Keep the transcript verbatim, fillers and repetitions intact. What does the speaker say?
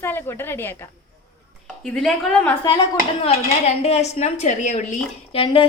മസാലക്കൂട്ട് റെഡിയാക്കാം. ഇതിലേക്കുള്ള മസാലക്കൂട്ടെന്ന് പറഞ്ഞാൽ രണ്ട് കഷ്ണം ചെറിയ ഉള്ളി, രണ്ട്.